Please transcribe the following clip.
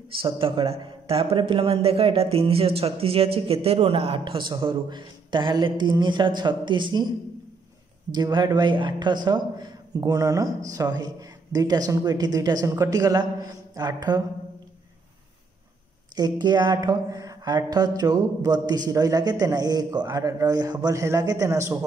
ଶତକଡ଼ା। ତାପରେ ପିଲାମାନେ ଦେଖ, ଏଇଟା 336 ଅଛି, କେତେରୁ ନା 800ରୁ। ତାହେଲେ 336 ଡିଭାଇଡ଼ ବାଇ 800 ଗୁଣନ 100। ଦୁଇଟା ଶୂନକୁ ଏଠି ଦୁଇଟା ଶୂନ କଟିଗଲା, 8 1 8, 8 ଚଉ 32, ରହିଲା କେତେ ନା 1, ହବ ହେଲା କେତେ ନା 16।